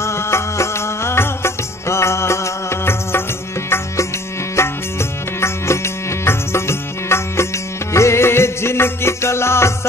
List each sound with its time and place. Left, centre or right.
0.0 s music: left
3.7 s music: left